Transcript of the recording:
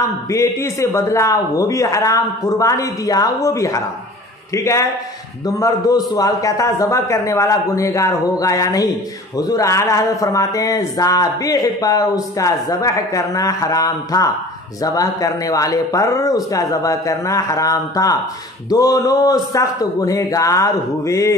बेटी से बदला वो भी हराम, कुर्बानी दिया वो भी हराम। ठीक है। नंबर 2 सवाल क्या था, ज़बह करने वाला गुनहगार होगा या नहीं? हुजूर आला हज़रत फरमाते हैं ज़ाबिह पर उसका ज़बह करना हराम था, ज़बह करने वाले पर उसका ज़बह करना हराम था, दोनों सख्त गुनहगार हुए।